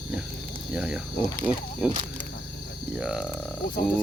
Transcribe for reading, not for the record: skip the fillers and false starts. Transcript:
야, 야, 오, 오, 오. 야, 오.